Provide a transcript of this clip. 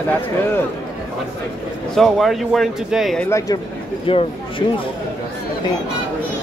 That's good. So, what are you wearing today? I like your shoes. I think.